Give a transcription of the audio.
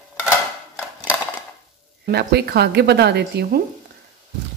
मैं आपको एक खा के बता देती हूँ।